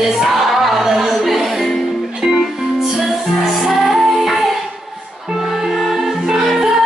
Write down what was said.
It's all I've ever been. To say.